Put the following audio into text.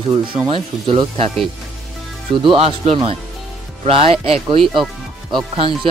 সময় সূর্যালোক থাকে। শুধু আসলো নয়, প্রায় একই অক্ষাংশে।